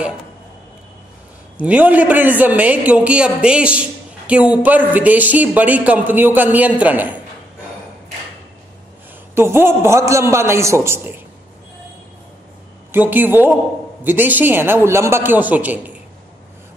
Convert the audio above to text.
गया। Neo liberalism में क्योंकि अब देश के ऊपर विदेशी बड़ी कंपनियों का नियंत्रण है, तो वो बहुत लंबा नहीं सोचते, क्योंकि वो विदेशी है ना, वो लंबा क्यों सोचेंगे।